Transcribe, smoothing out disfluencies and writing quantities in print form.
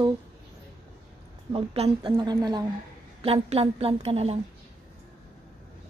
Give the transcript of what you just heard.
Magplant ano ka na lang. Plant, plant, plant ka na lang.